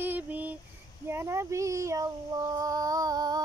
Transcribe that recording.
يا نبي الله.